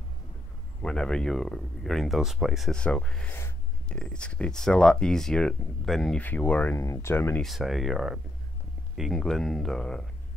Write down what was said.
Whenever you're in those places. So it's a lot easier than if you were in Germany, say, or England or